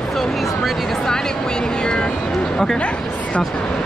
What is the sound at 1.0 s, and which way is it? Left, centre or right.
A woman's voice, centre.